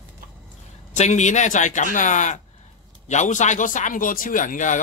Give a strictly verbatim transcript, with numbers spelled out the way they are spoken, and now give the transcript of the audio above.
正面呢就係咁啦，有晒嗰三個超人㗎。